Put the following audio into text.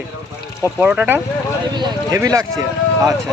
পরোটাটা হেভি লাগছে। আচ্ছা।